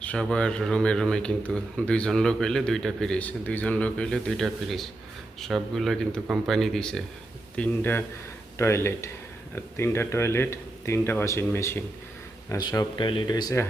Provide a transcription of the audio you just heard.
সবার রুমে রুমে কিন্তু দুইজন লোক হইলে দুইটা ফ্রিজ, দুইজন লোক হইলে দুইটা ফ্রিজ, সবগুলো কিন্তু কোম্পানি দিছে। তিনটা টয়লেট, তিনটা টয়লেট, তিনটা ওয়াশিং মেশিন, আর সব টয়লেট হয়েছে।